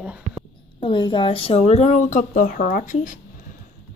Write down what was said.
Okay guys, so we're gonna look up the Huaraches.